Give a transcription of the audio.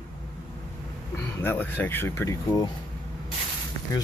That looks actually pretty cool. Here's